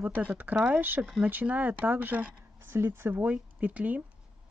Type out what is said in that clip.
Вот этот краешек, начиная также с лицевой петли.